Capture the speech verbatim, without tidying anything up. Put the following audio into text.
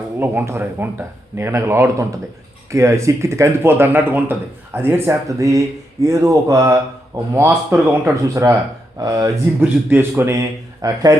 ఉంటుంది గుంట నిగనగలాడుతుంటుంది, సిక్కితే కందిపోద్ది అన్నట్టుగా ఉంటుంది. అది ఏడు చేస్తుంది, ఏదో ఒక మోస్తరుగా ఉంటాడు చూసారా, జింపురు జుత్తు వేసుకొని కర్రీ.